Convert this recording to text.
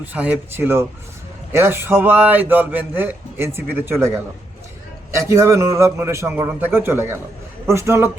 সাহেব ছিল, এরা সবাই দল বেঁধে এনসিপিতে চলে গেল। একইভাবে নুরুল হক নূরের সংগঠন থেকেও চলে গেল। প্রশ্ন হলো,